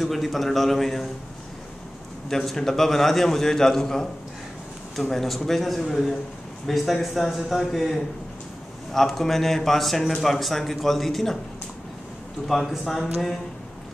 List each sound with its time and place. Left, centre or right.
0.0 s speech: centre
2.2 s a man's voice: centre
12.4 s speech: centre